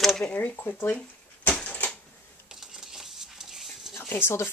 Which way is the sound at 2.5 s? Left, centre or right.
Centre.